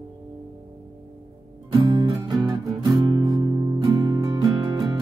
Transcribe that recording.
(no speech)